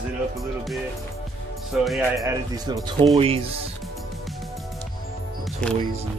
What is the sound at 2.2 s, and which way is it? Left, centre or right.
Speech, centre.